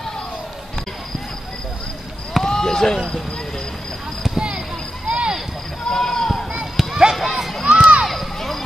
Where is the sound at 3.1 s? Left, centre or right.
Left.